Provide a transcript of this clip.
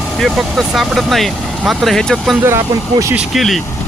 ते फक्त सापडत नाही. मात्र ह्याच्यात पण जर आपण कोशिश केली.